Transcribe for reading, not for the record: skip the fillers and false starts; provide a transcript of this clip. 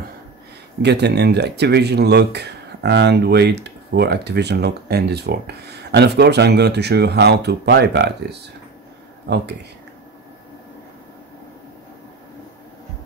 Getting in the activation lock and wait for activation lock in this phone. And of course I'm going to show you how to bypass this. Okay.